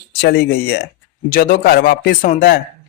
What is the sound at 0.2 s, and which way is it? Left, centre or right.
Speech, left.